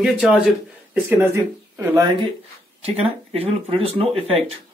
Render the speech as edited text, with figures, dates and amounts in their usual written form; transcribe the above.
ये चार्ज इसके नजदीक लाएंगे, ठीक है ना, it will produce no effect.